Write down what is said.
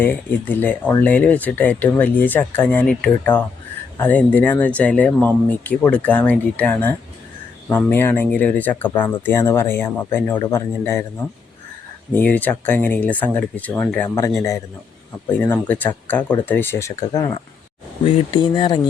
ഇതിൽ ഉള്ളതിൽ വെച്ചിട്ട് ഏറ്റവും വലിയ ചക്ക ഞാൻ ഇട്ടു കേട്ടോ. അതെന്തിനാന്ന് വെച്ചാൽ മമ്മിക്ക് കൊടുക്കാൻ വേണ്ടിയിട്ടാണ്. മമ്മിയാണെങ്കിൽ ഒരു ചക്കപ്രാന്തത്തിയാന്ന് പറയാം. അപ്പോൾ എന്നോട് പറഞ്ഞിട്ടുണ്ടായിരുന്നു, നീ ഒരു ചക്ക എങ്ങനെയെങ്കിലും സംഘടിപ്പിച്ച് കൊണ്ടുവരാൻ പറഞ്ഞിട്ടുണ്ടായിരുന്നു. അപ്പോൾ ഇനി നമുക്ക് ചക്ക കൊടുത്ത വിശേഷമൊക്കെ കാണാം. വീട്ടിൽ നിന്ന് ഇറങ്ങി.